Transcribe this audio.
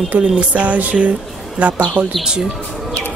Un peu le message, la parole de Dieu.